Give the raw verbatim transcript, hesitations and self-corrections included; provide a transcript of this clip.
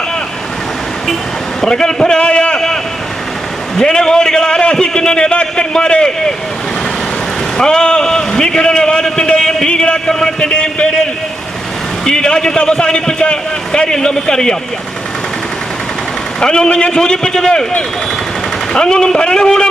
പ്രഗത്ഭരായ ജനകോടികൾ ആരാധിക്കുന്ന നേതാക്കന്മാരെ ആ വിഘടനവാദത്തിന്റെയും ഭീകരാക്രമണത്തിന്റെയും പേരിൽ ഈ രാജ്യത്ത് അവസാനിപ്പിച്ച കാര്യം നമുക്കറിയാം. അന്നൊന്നും ഞാൻ സൂചിപ്പിച്ചത്, അന്നൊന്നും ഭരണകൂടം.